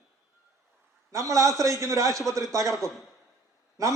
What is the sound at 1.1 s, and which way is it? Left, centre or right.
A man's voice, right.